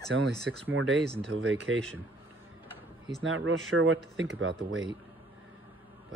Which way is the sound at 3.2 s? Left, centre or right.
Right.